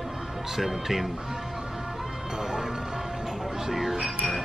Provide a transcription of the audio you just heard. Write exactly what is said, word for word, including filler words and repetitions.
seventeen, uh, what was the year?